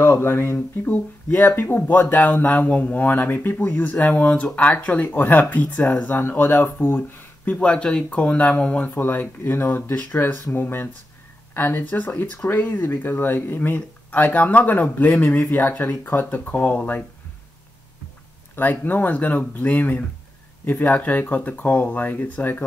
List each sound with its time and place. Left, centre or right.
0.0 s speech: left
0.8 s speech: left
5.0 s speech: left
5.6 s speech: left
7.5 s speech: left
12.4 s speech: left
18.6 s speech: left